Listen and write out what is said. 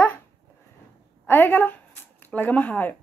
Ayagana lagama haayo.